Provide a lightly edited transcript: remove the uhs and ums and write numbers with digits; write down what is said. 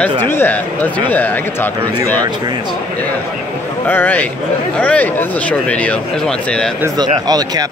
Let's do that. Let's do that. I can talk about Review our experience. Yeah. All right. All right. This is a short video. I just want to say that. This is all the cap.